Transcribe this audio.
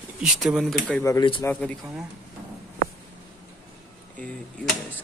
इसते बंद करके अगले चला के दिखाऊंगा। ये।